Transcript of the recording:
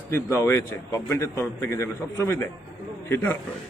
Slip দেওয়া হয়েছে গভর্নমেন্টের তরফ থেকে, যেটা সবসময় দেয়, সেটা।